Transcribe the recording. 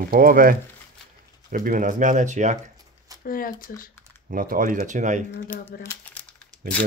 Połowę. Robimy na zmianę, czy jak? No jak chcesz. No to Oli, zaczynaj. No dobra. Będziemy.